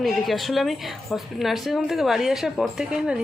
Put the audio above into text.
দেখি। আসলে আমি hospital nursing home থেকে বাড়ি আসার পর থেকেই না।